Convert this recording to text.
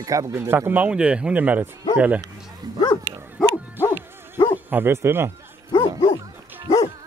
Și acum unde mereți cu ele? Aveți stână? Da.